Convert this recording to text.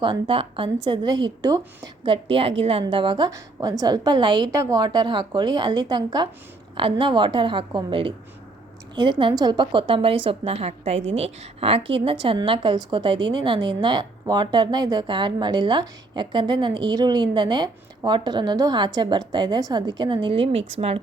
ಅಂತ ಅನಿಸಿದ್ರೆ, ಹಿಟ್ಟು ಗಟ್ಟಿಯಾಗಿಲ್ಲ ಅಂದವಾಗ ಒಂದು ಸ್ವಲ್ಪ ಲೈಟಾಗಿ ವಾಟರ್ ಹಾಕ್ಕೊಳ್ಳಿ. ಅಲ್ಲಿ ತನಕ ಅದನ್ನ ವಾಟರ್ ಹಾಕ್ಕೊಂಬೇಡಿ. ಇದಕ್ಕೆ ನಾನು ಸ್ವಲ್ಪ ಕೊತ್ತಂಬರಿ ಸೊಪ್ಪನ್ನ ಹಾಕ್ತಾಯಿದ್ದೀನಿ. ಹಾಕಿ ಇದನ್ನ ಚೆನ್ನಾಗಿ ಕಲಿಸ್ಕೊತಾ ಇದ್ದೀನಿ. ನಾನು ಇನ್ನೂ ವಾಟರ್ನ ಇದಕ್ಕೆ ಆ್ಯಡ್ ಮಾಡಿಲ್ಲ, ಯಾಕಂದರೆ ನಾನು ಈರುಳ್ಳಿಯಿಂದನೇ ವಾಟರ್ ಅನ್ನೋದು ಆಚೆ ಬರ್ತಾಯಿದೆ. ಸೊ ಅದಕ್ಕೆ ನಾನು ಇಲ್ಲಿ ಮಿಕ್ಸ್.